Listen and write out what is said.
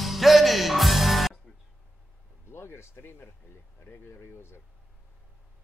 Гений! Блогер, стример или regular user.